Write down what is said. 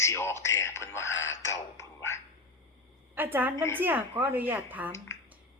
สิออกแท้ เพิ่นว่า 59 เพิ่นว่า อาจารย์น้ำเชียร์ขออนุญาตถาม